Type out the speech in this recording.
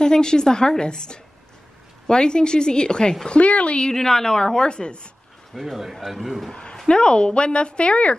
I think she's the hardest. Why do you think she's the okay, clearly you do not know our horses. Clearly, I do. No, when the farrier